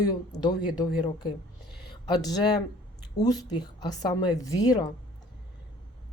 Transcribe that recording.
Довгі-довгі роки. Адже успіх, а саме віра.